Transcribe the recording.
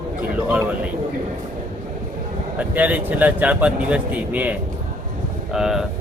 જિલ્લો અરવલ્લી. અત્યારે છેલ્લા 4-5 દિવસથી મેં